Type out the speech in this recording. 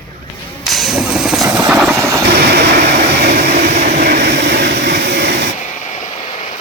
(no speech)